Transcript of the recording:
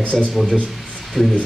Accessible just through this.